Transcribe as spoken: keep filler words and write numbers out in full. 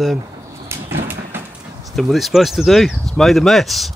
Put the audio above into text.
Um, it's done what it's supposed to do. It's made a mess.